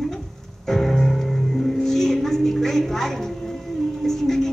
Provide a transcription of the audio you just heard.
Gee, it must be great riding with him. Is he picking